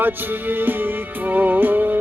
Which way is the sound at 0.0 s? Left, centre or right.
Right.